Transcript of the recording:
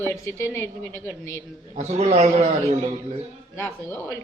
പേടിച്ചിട്ട് തന്നെയായിരുന്നു പിന്നെ കിടന്നിരുന്നത്. അസുഖമുള്ള ആളുകൾ ആരെങ്കിലും ഉണ്ടോ വീട്ടില്? ഇത് അസുഖം.